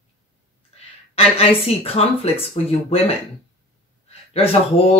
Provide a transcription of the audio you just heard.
And I see conflicts for you women. There's a whole